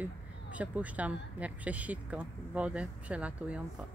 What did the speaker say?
Przepuszczam jak przez sitko wodę, przelatują.